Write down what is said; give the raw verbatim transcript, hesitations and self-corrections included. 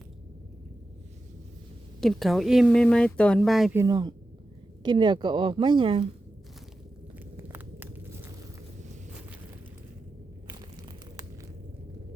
กินข้าวอิ่มใหม่ๆตอนบ่ายพี่น้อง กินแล้วก็ออกมาย่าง